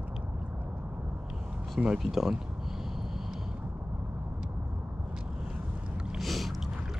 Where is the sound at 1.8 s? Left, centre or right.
Centre.